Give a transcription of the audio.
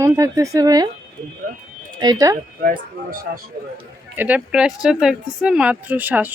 কেমন থাকতেছে ভাইয়া? এটা প্রাইসটা থাকতেছে মাত্র 700।